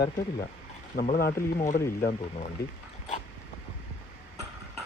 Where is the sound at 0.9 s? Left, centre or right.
Left.